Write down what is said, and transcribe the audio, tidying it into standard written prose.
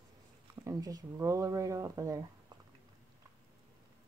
And just roll it right off of there.